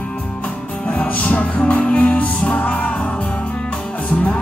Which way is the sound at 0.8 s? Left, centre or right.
Left.